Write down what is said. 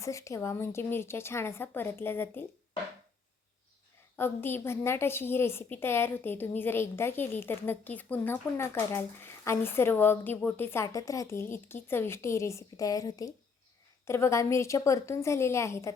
असंच ठेवा, म्हणजे मिरच्या छान असा परतल्या जातील. अगदी भन्नाट अशी ही रेसिपी तयार होते. तुम्ही जर एकदा केली तर नक्कीच पुन्हा पुन्हा कराल आणि सर्व अगदी बोटे चाटत राहतील, इतकी चविष्ट ही रेसिपी तयार होते. तर बघा, मिरच्या परतून झालेल्या आहेत.